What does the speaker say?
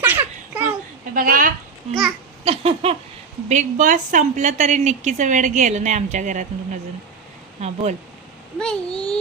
हे बघा, big boss संपलं तरी निक्कीचं वेळ गेलं नाही आमच्या घरातून अजून. हा, बोल.